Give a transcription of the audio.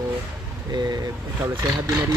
Establecer jardinería.